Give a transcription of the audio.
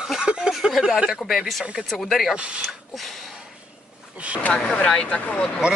Uf, da, tako bebišom kad se udario. Uf. Takav raj, takav odmor.